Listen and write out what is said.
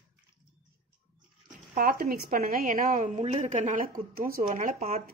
பார்த்து மிக்ஸ் பண்ணுங்கள், ஏன்னா முள் இருக்கிறனால குத்தும். ஸோ அதனால் பார்த்து.